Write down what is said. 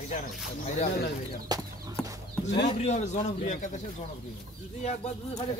জনপ্রিয় হবে, জনপ্রিয় একটা দেশের জনপ্রিয়। যদি একবার যদি খালি।